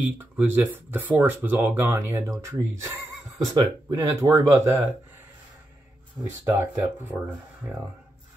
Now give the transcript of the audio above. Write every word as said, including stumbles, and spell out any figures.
Was if the forest was all gone, you had no trees. So we didn't have to worry about that. We stocked up for, you know,